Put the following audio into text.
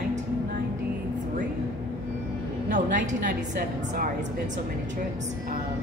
1993? No, 1997. Sorry, it's been so many trips.